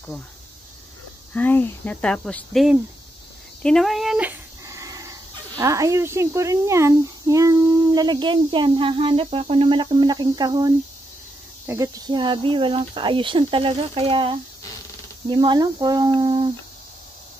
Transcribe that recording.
Ko. Ay, natapos din. Tingnan mo yan. Aayusin ko rin yan. Yang lalagyan dyan. Hahanap ako ng malaki-malaking kahon. Taga to si Habi, walang kaayusan talaga. Kaya, hindi mo alam kung.